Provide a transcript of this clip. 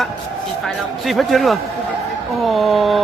สี่ไฟต์แล้ว สี่ไฟต์ติดเหรอ โอ้โห